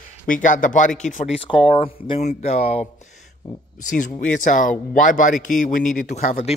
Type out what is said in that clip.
We got the body kit for this car. Then since it's a wide body kit, we needed to have a